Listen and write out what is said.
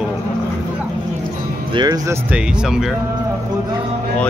There's the stage somewhere.